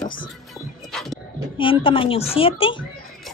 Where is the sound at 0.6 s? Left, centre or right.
Centre.